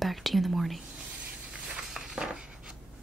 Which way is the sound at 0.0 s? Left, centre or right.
Centre.